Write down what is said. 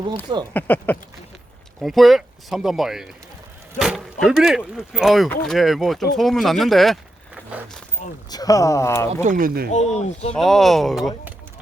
없어. 공포의 3단 바위. 결빈이! 아유, 예, 뭐 좀 소음은 났는데. 자, 깜짝 놀랐네. 어우, 아우, 이거.